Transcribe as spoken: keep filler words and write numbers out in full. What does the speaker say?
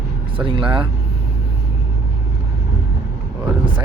சரிங்களா? ஒரு.